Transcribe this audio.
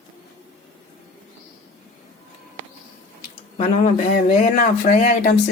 మనం ఏదైనా fry items.